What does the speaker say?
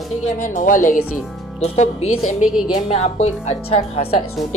चौथी गेम है नोवा लेगेसी। दोस्तों 20 MB की गेम में आपको एक अच्छा खासा शूटिंग।